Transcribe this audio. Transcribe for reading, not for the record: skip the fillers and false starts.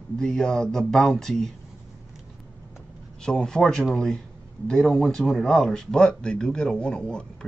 The bounty. So unfortunately, they don't win $200, but they do get a 101.